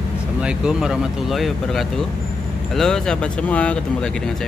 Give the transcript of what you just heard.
Assalamualaikum warahmatullahi wabarakatuh. Halo sahabat semua, ketemu lagi dengan saya.